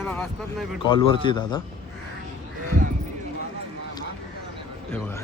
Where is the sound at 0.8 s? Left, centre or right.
Centre.